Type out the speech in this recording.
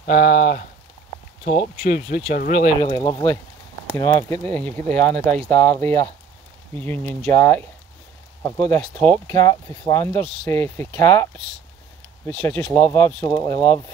Top tubes, which are really, really lovely. You know, you've got the anodised R there, the Union Jack. I've got this top cap for Flanders, for caps, which I just love, absolutely love.